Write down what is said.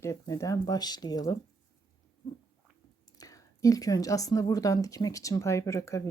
Bekletmeden başlayalım. İlk önce aslında buradan dikmek için pay bırakabilirim.